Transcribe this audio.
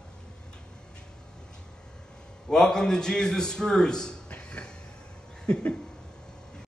Welcome to Jews with Screws.